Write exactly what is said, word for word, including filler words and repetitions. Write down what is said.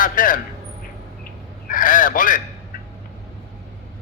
আছেন? হ্যাঁ, বলেন।